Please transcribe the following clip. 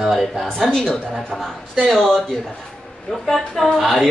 われた3人の歌仲間来たよっていう方。よかった。あり。